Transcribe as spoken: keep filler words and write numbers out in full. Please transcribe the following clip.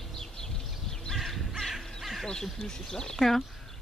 Ist auch schön plüschig, wa? Ja.